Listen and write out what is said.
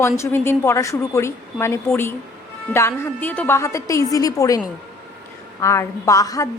পঞ্চমীর দিন পড়া শুরু করি, মানে পড়ি। ডান হাত দিয়ে তো বাঁ হাতেরটা ইজিলি পরে নিই, আর বাঁ হাত।